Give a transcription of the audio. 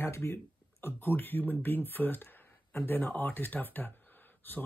How to be a good human being first and then an artist after. So.